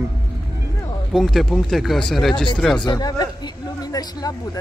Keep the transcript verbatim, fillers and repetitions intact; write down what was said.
Puncte, puncte, că se înregistrează. Lumină și la budă.